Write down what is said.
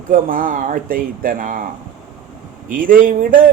மா ஆத்தைத்தனா, இதைவிட.